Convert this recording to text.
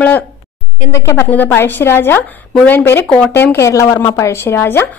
നമ്മൾ എന്തൊക്കെയാ പറഞ്ഞത്? പഴശ്ശിരാജ മുഴുവൻ പേര് കോട്ടയം കേരളവർമ്മ പഴശ്ശിരാജ.